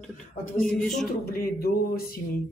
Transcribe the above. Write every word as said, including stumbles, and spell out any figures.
От восьмисот рублей до семи.